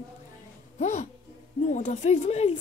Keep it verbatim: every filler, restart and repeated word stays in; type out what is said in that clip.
Huh? No, the face me.